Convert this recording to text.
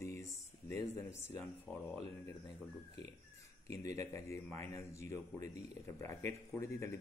This less than epsilon for all n greater than equal to k. কিন্তু এটাকে যদি minus zero করে দিই, এটা ব্র্যাকেট করে দিই, তাহলে।